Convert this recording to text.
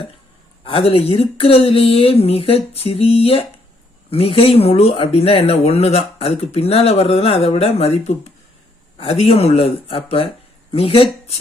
அதில் இருக்கிறதுலேயே மிகச் சிறிய மிகை முழு அப்படின்னா என்ன? ஒன்று தான். அதுக்கு பின்னால் வர்றதுலாம் அதை விட மதிப்பு அதிகம் உள்ளது. அப்போ மிகச்